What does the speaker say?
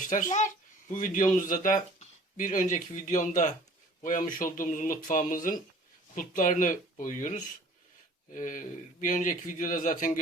Arkadaşlar, bu videomuzda da bir önceki videomda boyamış olduğumuz mutfağımızın kulplarını boyuyoruz. Bir önceki videoda zaten